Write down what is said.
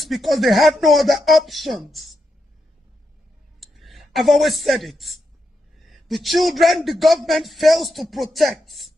Because they have no other options. I've always said it. The children the government fails to protect.